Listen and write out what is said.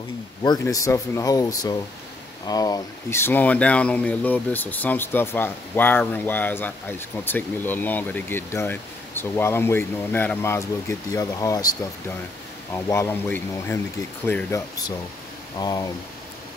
He working himself in the hole, so he's slowing down on me a little bit. So some stuff, wiring wise, it's gonna take me a little longer to get done. So while I'm waiting on that, I might as well get the other hard stuff done while I'm waiting on him to get cleared up. So.